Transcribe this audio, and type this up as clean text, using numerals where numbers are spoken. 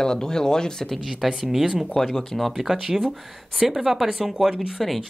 Do relógio, você tem que digitar esse mesmo código aqui no aplicativo. Sempre vai aparecer um código diferente.